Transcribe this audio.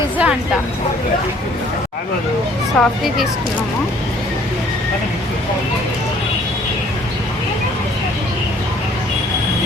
Pizza అంట. Softy తీసుకున్నాము.